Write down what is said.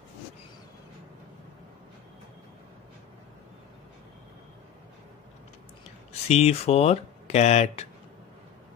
C for cat.